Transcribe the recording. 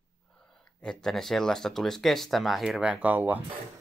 Että ne sellaista tulisi kestämään hirveän kauan.